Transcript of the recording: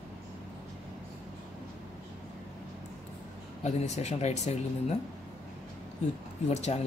അതിനുശേഷം റൈറ്റ് സൈഡിൽ നിന്ന് your channel.